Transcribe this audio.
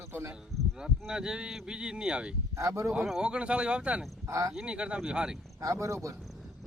ખેડૂતોને? રત્ના જેવી બીજી નહીં આવી. હા, બરોબર. અમે 39 વાવતા ને, એની કરતા બી સારી. હા, બરોબર.